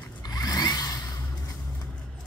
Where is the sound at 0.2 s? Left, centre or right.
Left.